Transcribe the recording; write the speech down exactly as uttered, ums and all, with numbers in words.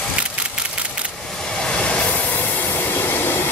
(no speech)